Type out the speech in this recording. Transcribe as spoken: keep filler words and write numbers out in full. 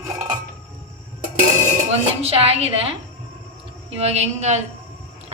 ಒಂದು ನಿಮಿಷ ಆಗಿದೆ. ಇವಾಗ ಹೆಂಗೆ?